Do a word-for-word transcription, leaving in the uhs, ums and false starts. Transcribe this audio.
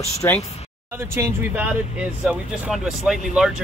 Strength. Another change we've added is uh, we've just gone to a slightly larger